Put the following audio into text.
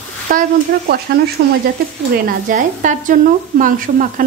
তাই বন্ধুরা, কষানোর সময় যাতে পুড়ে না যায় তার জন্য মাংস মাখানোর।